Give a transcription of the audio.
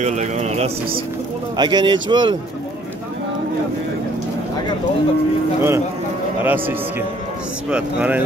Mana rossiyskiy. Aka, nechi bo'ldi? Mana rossiyskiy. Sifat qarang.